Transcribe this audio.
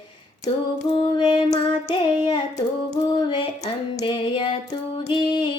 ತೂಗುವೆ ಮಾತೆಯ ತೂಗುವೆ ಅಂಬೆಯ ತೂಗಿ.